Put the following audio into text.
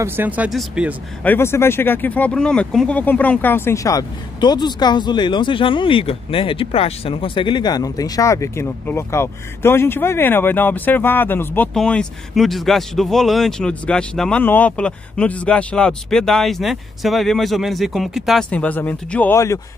900 a despesa. Aí você vai chegar aqui e falar: Bruno, mas como que eu vou comprar um carro sem chave? Todos os carros do leilão você já não liga, né? É de praxe, você não consegue ligar, não tem chave aqui no local. Então a gente vai ver, né? Vai dar uma observada nos botões, no desgaste do volante, no desgaste da manopla, no desgaste lá dos pedais, né? Você vai ver mais ou menos aí como que tá, se tem vazamento de óleo.